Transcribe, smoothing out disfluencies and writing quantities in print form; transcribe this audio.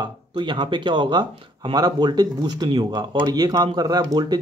तो यहाँ पे क्या होगा, हमारा वोल्टेज बूस्ट नहीं होगा। और ये काम कर रहा है वोल्टेज।